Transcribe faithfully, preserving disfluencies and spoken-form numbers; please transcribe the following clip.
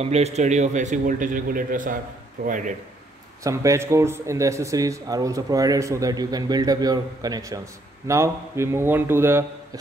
Complete study of A C voltage regulators are provided. Some patch cords in the accessories are also provided so that you can build up your connections. Now we move on to the